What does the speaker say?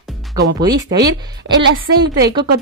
Como pudiste oír, el aceite de coco.